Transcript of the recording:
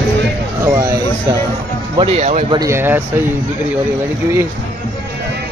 भाई साहब बढ़िया है भाई, बढ़िया है, सही बिक्री हो रही है भाई की भी।